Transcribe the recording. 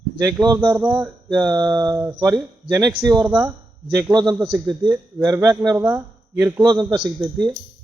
ಜೈಕ್ಲೋಸ್ದವ್ರದ, ಸಾರಿ, ಜೆನೆಕ್ಸಿ ಅವ್ರದ ಜೈಕ್ಲೋಸ್ ಅಂತ ಸಿಗ್ತೈತಿ. ವೆರ್ಬ್ಯಾಕ್ನವ್ರದ ಇರ್ಕ್ಲೋಸ್ ಅಂತ ಸಿಗ್ತೈತಿ.